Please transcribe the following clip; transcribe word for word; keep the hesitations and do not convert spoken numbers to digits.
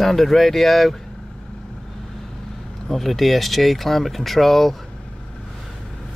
Standard radio, lovely D S G, climate control.